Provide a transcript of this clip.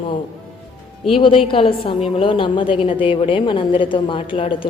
ఈ ఉదయకాల సమయంలో నమ్మదగిన దేవుడే మనందరితో మాట్లాడుతూ.